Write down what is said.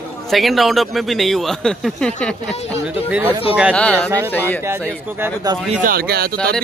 Second round up में भी नहीं हुआ। हमने तो फिर उसको कह दिया, हाँ, नहीं, सही है, सही है। उसको कहा 10-20 हजार का है तो।